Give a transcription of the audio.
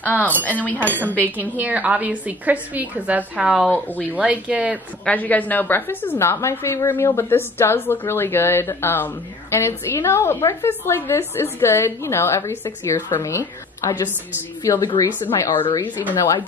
And then we have some bacon here, obviously crispy because that's how we like it. As you guys know, breakfast is not my favorite meal, but this does look really good. And it's, you know, breakfast like this is good, you know, every 6 years for me. I just feel the grease in my arteries, even though I